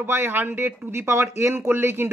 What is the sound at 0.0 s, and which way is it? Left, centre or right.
Speech, right.